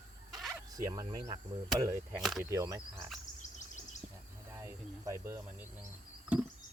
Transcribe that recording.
เสียมมันไม่หนักมือก็เลยแทงทีเดียวไม่ขาด เนี่ยให้ได้ไฟเบอร์มานิดนึง